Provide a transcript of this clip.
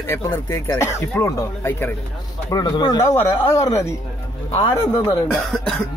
എപ്പോ നിർത്തിയേക്കറിയാം. ഇപ്പോഴും ഉണ്ടോ? അയക്കറിയില്ല. ഇപ്പോഴുണ്ടോ? ഇപ്പോഴുണ്ടാവും. പറയാ, അത് പറഞ്ഞാ മതി. ആരെന്താന്ന് അറിയണ്ട.